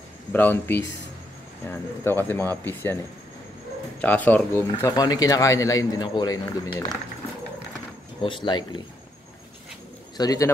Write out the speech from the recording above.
Brown peas. Yan. Ito kasi mga peas yan eh. Tsaka sorghum. So kung ano yung kinakain nila, yun din ang kulay ng dumi nila. Most likely. So dito na.